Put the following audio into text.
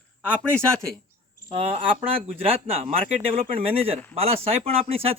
આપણી સાથે આપણા ગુજરાતના market development manager બાલા સાહેબ પણ આપણી સાથે.